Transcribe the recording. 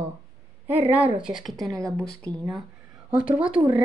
È raro, c'è scritto nella bustina. Ho trovato un